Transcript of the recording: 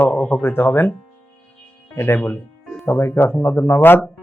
উপকৃত হবেন, এটাই বলি। সবাইকে অসংখ্য ধন্যবাদ।